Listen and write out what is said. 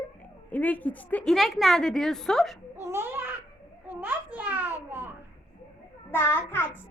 İnek içti. İnek nerede diyor sor. İnek yerde. Daha kaçtı.